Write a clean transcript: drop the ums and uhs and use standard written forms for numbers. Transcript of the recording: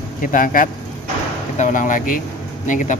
Kita angkat, kita ulang lagi. Ini kita